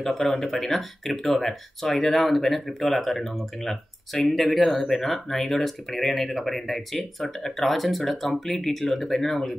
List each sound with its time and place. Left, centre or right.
0.0 s speech: centre